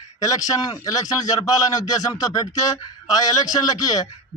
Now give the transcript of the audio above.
ఎలక్షన్లు జరపాలనే ఉద్దేశంతో పెడితే ఆ ఎలక్షన్లకి.